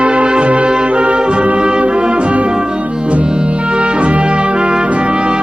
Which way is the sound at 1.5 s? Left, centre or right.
Right.